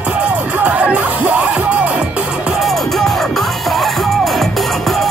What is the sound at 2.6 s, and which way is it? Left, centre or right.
Music, centre.